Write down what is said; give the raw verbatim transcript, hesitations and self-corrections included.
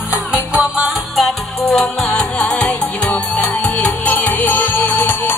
ไม่กลัวหมากัดกลัวหมา อยู่ไกล